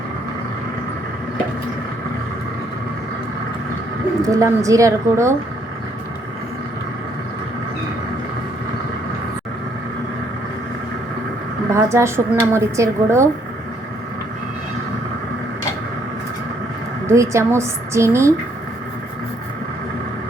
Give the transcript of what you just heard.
দিলাম জিরার গুঁড়ো, ভাজা শুকনা মরিচের গুঁড়ো, 2 চামচ চিনি।